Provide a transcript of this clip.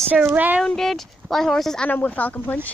Surrounded by horses, and I'm with Falcon Punch.